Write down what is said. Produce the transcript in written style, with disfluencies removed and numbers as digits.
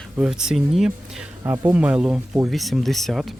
В ціні, помело по 80.